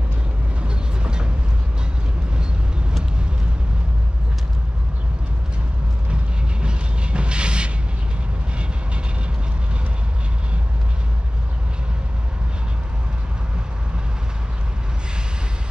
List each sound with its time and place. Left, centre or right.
0.6 s vehicle: right
6.6 s vehicle: right